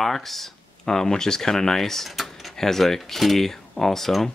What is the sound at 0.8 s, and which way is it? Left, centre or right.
Speech, centre.